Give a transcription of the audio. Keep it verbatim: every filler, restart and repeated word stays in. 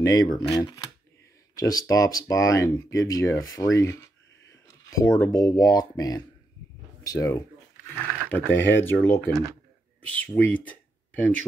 Neighbor, man. Just stops by and gives you a free portable Walkman. So, but the heads are looking sweet. Pinch.